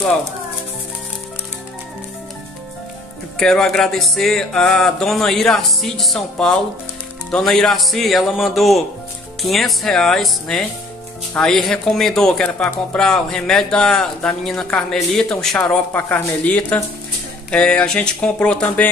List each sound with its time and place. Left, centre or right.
3.3 s speech: centre
15.9 s a man's voice: left
17.5 s speech: centre